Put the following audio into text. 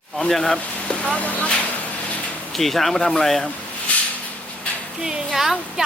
พร้อมยังครับ พร้อมแล้วครับ ขี่ช้างมาทำอะไรครับ ขี่ช้าง